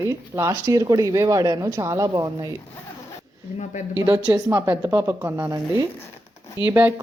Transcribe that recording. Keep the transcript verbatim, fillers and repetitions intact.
Last year కూడా ఇవే వాడాను, చాలా బాగున్నాయి. ఇది మా పెద్ద ఇది వచ్చేసి మా పెద్ద పాపకు కొన్నానండి. ఈ బ్యాగ్.